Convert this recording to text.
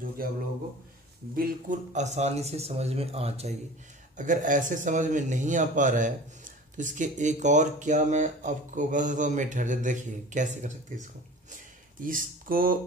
जो कि आप लोगों को बिल्कुल आसानी से समझ में आना चाहिए। अगर ऐसे समझ में नहीं आ पा रहा है तो इसके एक और क्या मैं आपको बता सकता हूँ मेथड, देखिए कैसे कर सकते हैं इसको।